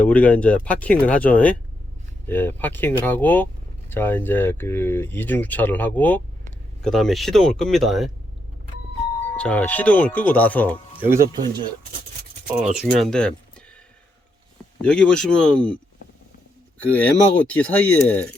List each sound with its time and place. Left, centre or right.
0.0 s speech: centre
9.3 s speech: centre
11.3 s speech: centre
12.7 s speech: centre
14.8 s speech: centre
16.8 s speech: centre